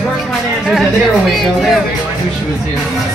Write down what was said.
Where's my Andrews? There we go, there we go. I knew she was here.